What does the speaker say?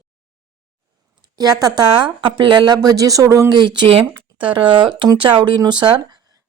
यात आता आपल्याला भजी सोडून घ्यायची आहे, तर तुमच्या आवडीनुसार.